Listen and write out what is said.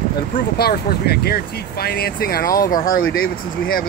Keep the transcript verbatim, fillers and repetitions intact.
At Approval Power Sports, we got guaranteed financing on all of our Harley Davidsons we have.